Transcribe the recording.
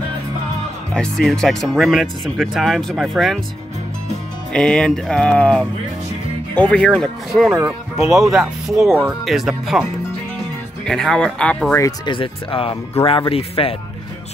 I see it looks like some remnants of some good times with my friends. And over here in the corner below that floor is the pump. And how it operates is it's gravity fed.